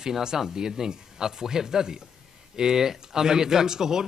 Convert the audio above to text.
Finnas anledning att få hävda det. Vem ska ha